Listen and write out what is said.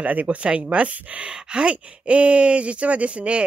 でございます。はい、実はですね、